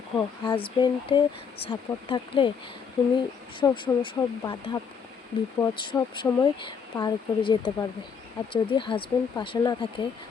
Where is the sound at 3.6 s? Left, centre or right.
Centre.